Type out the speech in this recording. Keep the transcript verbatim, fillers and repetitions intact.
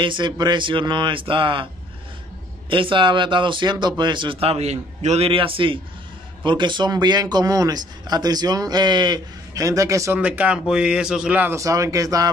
Ese precio no está. Esa ave hasta doscientos pesos está bien. Yo diría sí, porque son bien comunes. Atención, eh, gente que son de campo y esos lados saben que esta